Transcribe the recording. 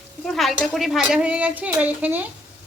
একটু হালকা করে ভাজা হয়ে গেছে। এবার এখানে